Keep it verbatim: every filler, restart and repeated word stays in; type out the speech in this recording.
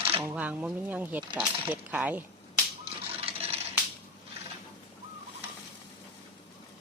ว่างๆบ่มีหยังเฮ็ดกะเฮ็ดขาย